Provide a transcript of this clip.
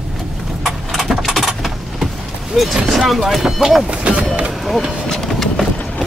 Politie, staan blijven. Waarom? Waarom?